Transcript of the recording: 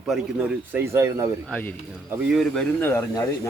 പറിക്കുന്ന ഒരു സൈസായിരുന്നു അവർ. ആ ശരി. അപ്പോൾ ഈ ഒരു വരുന്നത് അറിഞ്ഞാൽ.